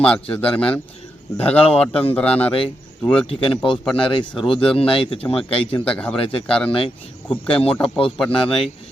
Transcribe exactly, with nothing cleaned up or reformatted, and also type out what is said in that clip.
मार्च दरम्यान ढगाळ वातावरण राहणार आहे. तुरळक ठिकाणी पाऊस पडणार आहे, सर्वदूर नाही. त्याच्यामुळे काही चिंता घाबरायचं कारण नाही. खूप काही मोठा पाऊस पडणार नाही.